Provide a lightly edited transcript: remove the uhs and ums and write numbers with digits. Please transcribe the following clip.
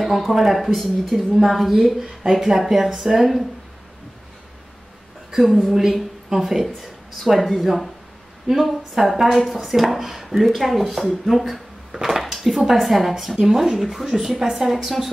Encore la possibilité de vous marier avec la personne que vous voulez, en fait, soi-disant. Non, ça va pas être forcément le cas, les filles. Donc, il faut passer à l'action. Et moi, du coup, je suis passée à l'action.